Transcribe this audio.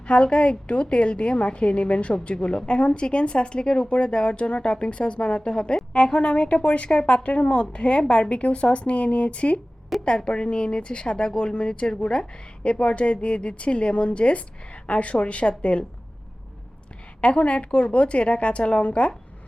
হালকা একটু তেল দিয়ে মাখিয়ে নেবেন সবজিগুলো। এখন চিকেন সাসলিকের উপরে দেওয়ার জন্য টপিং সস বানাতে হবে। এখন আমি একটা পরিষ্কার পাত্রের মধ্যে বারবিকিউ সস নিয়ে নিয়েছি। তারপরে নিয়ে নিয়েছি সাদা গোলমরিচের গুঁড়া। এ পর্যায়ে দিয়ে দিচ্ছি লেমন জেস্ট আর সরিষার তেল। এখন অ্যাড করব চেরা কাঁচা লঙ্কা।